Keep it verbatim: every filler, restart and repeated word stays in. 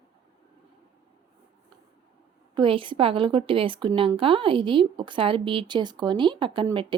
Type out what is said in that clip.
Two eggs పగలగొట్టి వేసుకున్నాక ఇది ఒకసారి బీట్ చేసుకొని పక్కన పెట్టే.